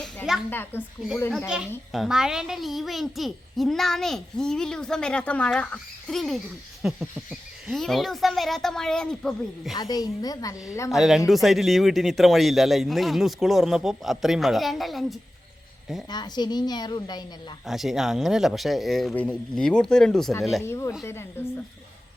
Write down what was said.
രണ്ടാക്കും സ്കൂൾ ഉണ്ടായിനി. മഴേന്റെ ലീവ് കഴിഞ്ഞിട്ട് ഇന്നാന്നേ ലീവിൽ ദിവസം വരാത്ത മഴ അത്രയും പെയ്തിന്. ലീവിൽ ദിവസം വരാത്ത മഴയാണ് ഇപ്പൊ പെയ്തത്. അതെ, ഇന്ന് നല്ല അല്ല, 2 ദിവസമായിട്ട് ലീവ് കിട്ടി, ഇത്ര മഴയില്ല അല്ല? ഇന്ന് സ്കൂൾ തുറന്നപ്പോൾ അത്രയും മഴ. രണ്ടല്ല, അഞ്ച്. ശനി ഞായറും ഉണ്ടായിനല്ല. ആ ശരി, അങ്ങനെയല്ല, പക്ഷേ പിന്നെ ലീവ് കൊടുത്തത് 2 ദിവസമല്ലേ അല്ലേ? ലീവ് കൊടുത്തത് 2 ദിവസം.